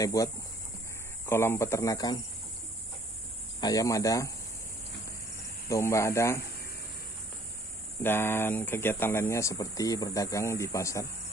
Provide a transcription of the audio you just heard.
Saya buat kolam peternakan, ayam ada, domba ada, dan kegiatan lainnya seperti berdagang di pasar.